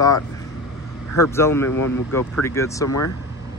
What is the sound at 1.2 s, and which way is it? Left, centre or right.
Speech, centre.